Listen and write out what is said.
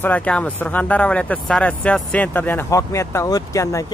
Akamiz Surxondaryo viloyati Sariosiyo Center, ya'ni hokimiyatdan o'tgandan keyin.